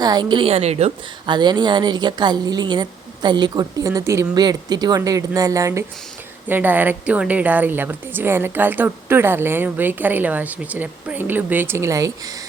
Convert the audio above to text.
ആയെങ്കിൽ ഞാനിടും. അത് തന്നെ ഞാനൊരിക്കൽ കല്ലിലിങ്ങനെ തല്ലി കൊട്ടി ഒന്ന് തിരുമ്പി എടുത്തിട്ട് കൊണ്ട് ഇടുന്നതല്ലാണ്ട് ഞാൻ ഡയറക്റ്റ് കൊണ്ട് ഇടാറില്ല. പ്രത്യേകിച്ച് വേനൽക്കാലത്ത് ഒട്ടും ഇടാറില്ല. ഞാൻ ഉപയോഗിക്കാറില്ല വാഷിംഗ് മെഷീൻ, എപ്പോഴെങ്കിലും ഉപയോഗിച്ചെങ്കിലായി.